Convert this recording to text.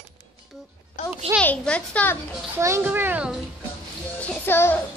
Okay, let's stop playing around. Okay, so.